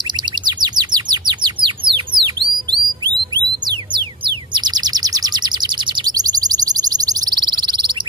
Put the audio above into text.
(no speech)